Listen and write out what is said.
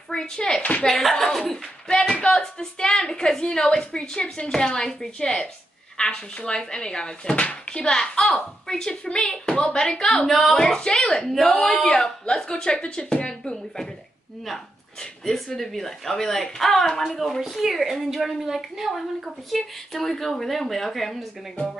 Free chips. Better go. Better go to the stand because you know it's free chips and Jen likes free chips. Actually, she likes any kind of chips. She'd be like, oh, free chips for me. Well, better go. No. Where's Jalen? No idea. Let's go check the chip stand. Boom, we find her there. No. This would be like, I'll be like, oh, I want to go over here. And then Jordan would be like, no, I want to go over here. Then we go over there and be like, okay, I'm just going to go over